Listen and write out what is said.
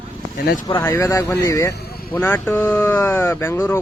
NH 4 ಹೈವೇದಾಗ ಬಂದೀವಿ. ಪುನಾ to Bengaluru.